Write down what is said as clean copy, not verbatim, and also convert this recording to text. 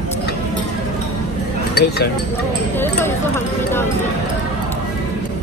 Egg sandwich. That's why you're so hungry now, is it?